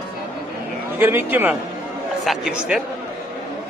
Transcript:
22 mi? Sal kelishtir.